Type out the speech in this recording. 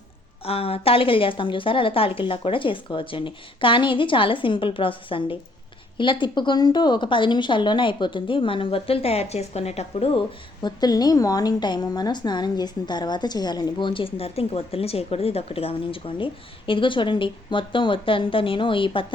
తాలికలు చేస్తాం చూసారా, అలా తాలికల్లా కూడా చేసుకోవచ్చండి. కానీ ఇది చాలా సింపుల్ ప్రాసెస్ అండి. ఇలా తిప్పుకుంటూ ఒక 10 నిమిషాల్లోనే అయిపోతుంది. మనం ఒత్తులు తయారు చేసుకునేటప్పుడు ఒత్తుల్ని మార్నింగ్ టైము మనం స్నానం చేసిన తర్వాత చేయాలండి. భోజనం చేసిన తర్వాత ఇంక ఒత్తుల్ని చేయకూడదు, ఇది ఒకటి గమనించుకోండి. ఇదిగో చూడండి, మొత్తం ఒత్తి అంతా నేను ఈ పచ్చ